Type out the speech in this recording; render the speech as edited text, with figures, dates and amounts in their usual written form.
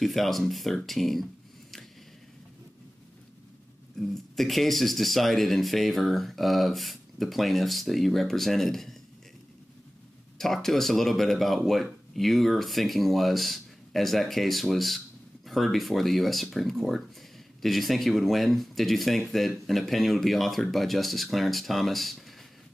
2013. The case is decided in favor of the plaintiffs that you represented. Talk to us a little bit about what your thinking was as that case was heard before the U.S. Supreme Court. Did you think you would win? Did you think that an opinion would be authored by Justice Clarence Thomas?